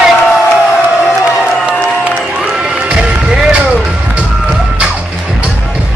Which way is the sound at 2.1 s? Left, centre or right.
Centre.